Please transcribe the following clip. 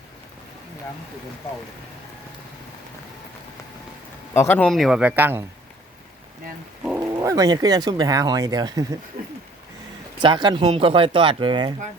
ยามมันคือเป็นเป้าเลย เอาคันโฮมนี่ว่าไปกั้ง แม่น โอ้ยมาเห็นคือยังซุ่มไปหาหอยเดียว จากคันโฮมค่อยๆตอดไปไหม